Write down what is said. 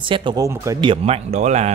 Set nó có một cái điểm mạnh đó là.